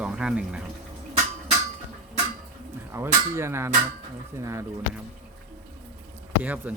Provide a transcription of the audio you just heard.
251นะครับ เอาไว้พิจารณานะครับเอาไว้พิจารณาดูนะครับ โอเคครับส่วน